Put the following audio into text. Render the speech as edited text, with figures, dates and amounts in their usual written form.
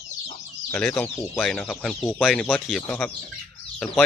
ก็เลยต้องผูกไว้นะครับคันผูกไว้นี่บ่ถีบเนาะครับ คันปล่อย